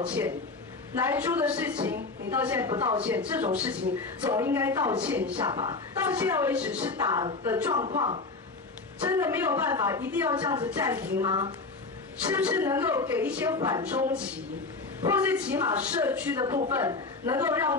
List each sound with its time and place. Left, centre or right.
0.0 s a woman's voice: centre
5.4 s a woman's voice: centre